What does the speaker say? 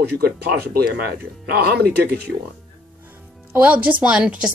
You could possibly imagine. Now, how many tickets you want? Well, just one, just